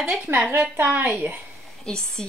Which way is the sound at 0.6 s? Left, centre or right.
Right.